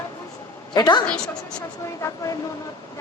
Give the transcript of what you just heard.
এটা? শ্বশুর শাশুড়ি, তারপরে ননদ।